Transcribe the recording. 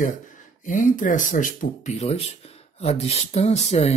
Entre essas pupilas, a distância